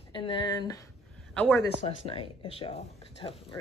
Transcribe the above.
And then I wore this last night, as y'all could tell from